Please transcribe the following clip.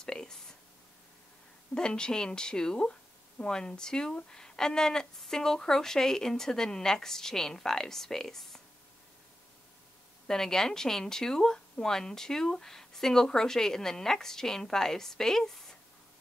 Space. Then chain 2, 1, 2, and then single crochet into the next chain 5 space. Then again, chain 2, 1, 2, single crochet in the next chain 5 space.